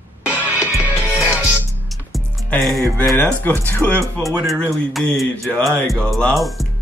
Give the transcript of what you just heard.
Hey man, that's gonna do it for What It Really Means, yo. I ain't gonna lie.